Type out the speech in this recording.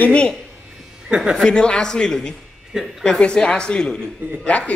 Ini vinil asli loh ini. PVC asli loh ini. Yakin?